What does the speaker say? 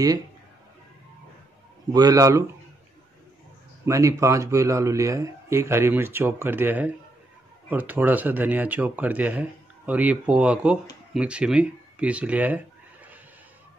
ये बॉयल आलू, मैंने 5 बॉयल आलू लिया है, एक हरी मिर्च चॉप कर दिया है और थोड़ा सा धनिया चॉप कर दिया है और ये पोहा को मिक्सी में पीस लिया है।